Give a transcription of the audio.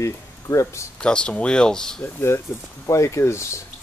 Grips. Custom wheels. The bike is.